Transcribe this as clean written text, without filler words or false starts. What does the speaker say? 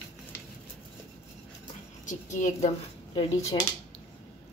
ચીક્કી એકદમ રેડી છે.